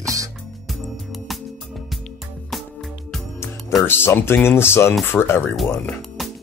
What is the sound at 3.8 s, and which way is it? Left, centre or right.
Speech, left.